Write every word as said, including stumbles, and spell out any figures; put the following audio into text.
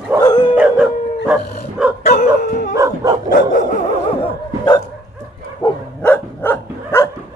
(no speech)